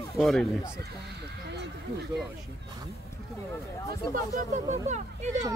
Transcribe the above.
Fuori lì. Qua, qua, qua, qua, qua.